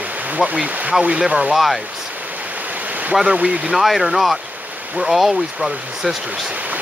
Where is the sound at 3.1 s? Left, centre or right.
Centre.